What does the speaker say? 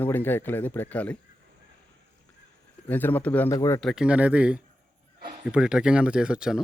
కూడా ఇంకా ఎక్కలేదు, ఇప్పుడు ఎక్కాలి. వెంచర్ మొత్తం ఇదంతా కూడా ట్రెక్కింగ్ అనేది ఇప్పుడు ఈ ట్రెక్కింగ్ అంతా చేసి వచ్చాను.